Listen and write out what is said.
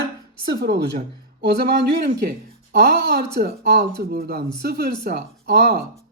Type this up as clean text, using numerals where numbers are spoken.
0 olacak. O zaman diyorum ki A artı 6 buradan 0 ise A